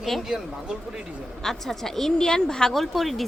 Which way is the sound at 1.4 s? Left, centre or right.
Centre.